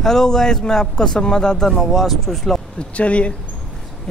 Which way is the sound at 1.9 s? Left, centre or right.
Centre.